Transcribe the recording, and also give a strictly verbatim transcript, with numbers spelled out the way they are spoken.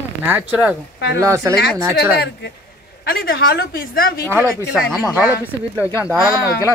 நேச்சுராக இருக்கும். எல்லா சிலையுமே நேச்சுராக இருக்கு. ஆனா இது ஹாலோ பீஸ் தான், வீட்ல ஹாலோ பீஸ் தான். ஆமாம், ஹாலோ பீஸ் வீட்டில் வைக்கலாம், தாராளமாக வைக்கலாம்.